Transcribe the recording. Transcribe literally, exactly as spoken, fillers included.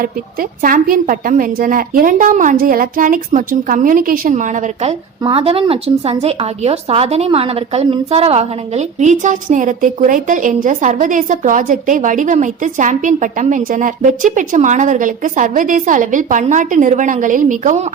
சமர்ப்பித்து சாம்பியன் பட்டம் வென்றனர். இரண்டாம் ஆண்டு எலக்ட்ரானிக்ஸ் மற்றும் கம்யூனிகேஷன் மாணவர்கள் மாதவன் மற்றும் சஞ்சய் ஆகியோர் சாதனை மாணவர்கள் மின்சார வாகனங்களில் ரீசார்ஜ் நேரத்தை குறைத்தல் என்ற சர்வதேச ப்ராஜெக்டை வடிவமைத்து சாம்பியன் பட்டம் வென்றனர். வெற்றி பெற்ற மாணவர்களுக்கு சர்வதேச அளவில் பன்னாட்டு நிறுவனங்களில் மிகவும்.